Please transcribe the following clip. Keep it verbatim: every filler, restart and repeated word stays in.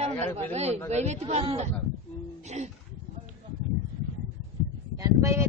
భయం ఎత్తిపోతుంది. ఎంత భయం.